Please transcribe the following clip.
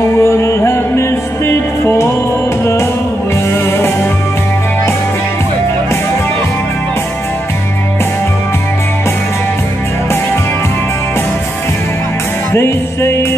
Wouldn't have missed it for the world. They say.